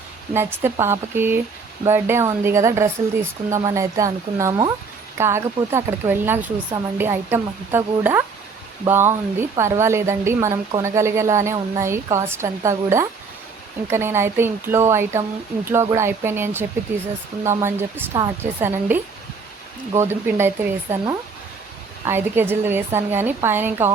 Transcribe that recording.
నచ్చితే పాపకి బర్త్డే ఉంది కదా, డ్రెస్సులు తీసుకుందామని అయితే అనుకున్నాము. కాకపోతే అక్కడికి వెళ్ళినాక చూసామండి, ఐటమ్ అంతా కూడా బాగుంది, పర్వాలేదండి, మనం కొనగలిగేలానే ఉన్నాయి కాస్ట్ అంతా కూడా. ఇంకా నేనైతే ఇంట్లో ఐటమ్ ఇంట్లో కూడా అయిపోయినాయి అని చెప్పి తీసేసుకుందామని చెప్పి స్టార్ట్ చేశానండి. గోధుమ పిండి అయితే వేసాను, 5 కేజీలు వేసాను. కానీ పైన ఇంకా.